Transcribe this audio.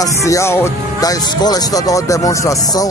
Marcial da Escola Estadual de Demonstração.